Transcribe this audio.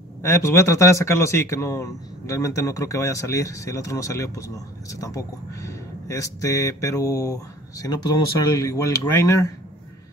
Pues voy a tratar de sacarlo así, que no, realmente no creo que vaya a salir. Si el otro no salió, pues no, este tampoco. Pero si no, pues vamos a usar igual el grinder.